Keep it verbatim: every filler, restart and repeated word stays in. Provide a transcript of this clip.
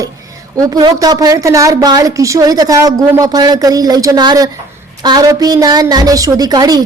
ઉપરોક્ત અપહરણ થનાર બાળ કિશોરી તથા ગુમ અપહરણ કરી લઈ જનાર આરોપીના નાને શોધી કાઢી.